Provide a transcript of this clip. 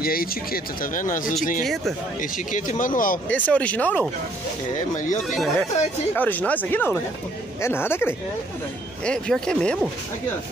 E a etiqueta, tá vendo? Azulzinha. Etiqueta. Etiqueta e manual. Esse é original ou não? É, mas eu tenho bastante, hein? É original esse aqui não, né? É nada, cara. É, pior que é mesmo. Aqui, ó.